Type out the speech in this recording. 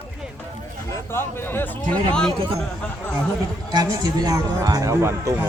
ในระดับนี้ก็ต้องเพื่อเป็นการไม่เสียเวลาก็ถ่ายรูป วันตุ้ง